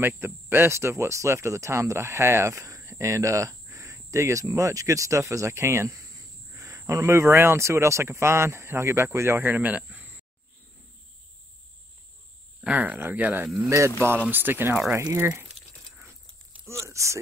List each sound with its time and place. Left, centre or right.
0.0 s speech: right
12.5 s speech: centre
13.7 s speech: right
14.3 s speech: right
16.6 s a sound: right